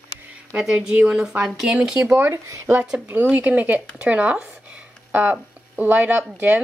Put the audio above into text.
Right there, G105 gaming keyboard. It lights up blue. You can make it turn off. Light up, dim.